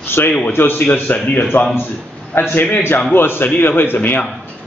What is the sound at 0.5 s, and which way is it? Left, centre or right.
Speech, left.